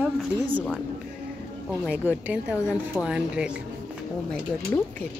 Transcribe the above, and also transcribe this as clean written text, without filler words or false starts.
Love this one. Oh my god, 10,400. Oh my god, look at